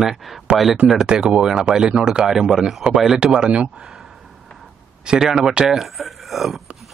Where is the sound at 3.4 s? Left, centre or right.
Right.